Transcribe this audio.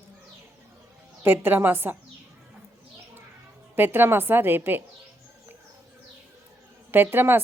పెత్రమాస. పెత్రమాస రేపే. పెత్రమాస.